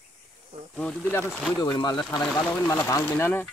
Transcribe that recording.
কুঁয়োতে দিলে আপনার সুবিধা হবে, মালটা সাঁতারে ভালো হবে, মালটা ভাঙবে না।